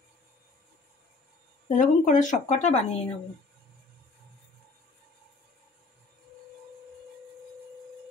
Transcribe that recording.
এরকম করে সবকটা বানিয়ে নেব।